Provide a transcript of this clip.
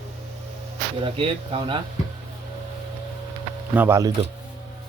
রাকিব, খাও না? না, ভালোই তো।